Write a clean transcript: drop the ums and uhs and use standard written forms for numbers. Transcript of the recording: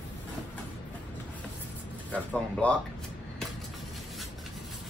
Got a foam block.